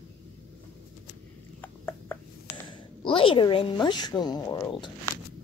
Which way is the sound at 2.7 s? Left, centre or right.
Left.